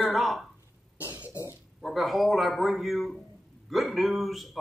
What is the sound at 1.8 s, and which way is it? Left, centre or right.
A man's voice, centre.